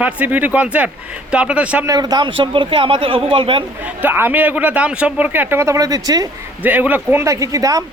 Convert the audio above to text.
ফার্সি beauty concept. তো আপনাদের সামনে এগুলো দাম সম্পর্কে আমাদের অপু বলবেন। তো আমি এগুলো দাম সম্পর্কে একটা কথা বলে দিচ্ছি যে এগুলো কোনটা কী কী দাম।